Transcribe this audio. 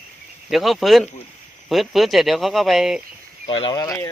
เดี๋ยวเขาฟื้นเสร็จเดี๋ยวเขาก็ไป ต่อยเราแล้วล่ะ